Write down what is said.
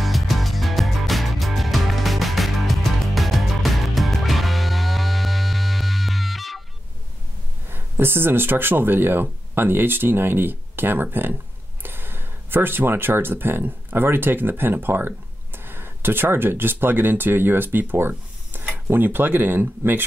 This is an instructional video on the HD90 camera pen. First, you want to charge the pen. I've already taken the pen apart. To charge it, just plug it into a USB port. When you plug it in, make sure